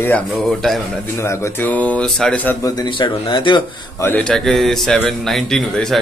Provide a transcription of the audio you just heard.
हाम्रो टाइम हामीलाई दिनुभएको थियो 7:30 बजीदेखि स्टार्ट हुन आएको थियो, अहिले ठ्याक्कै 7:19 हुँदैछ।